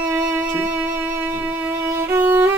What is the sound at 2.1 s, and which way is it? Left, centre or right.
Violin, right.